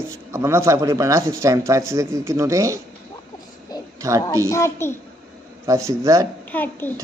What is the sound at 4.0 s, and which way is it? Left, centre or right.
Speech, centre.